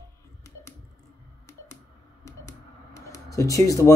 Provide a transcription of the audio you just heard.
So choose the one.